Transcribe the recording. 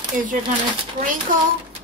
Is you're going to sprinkle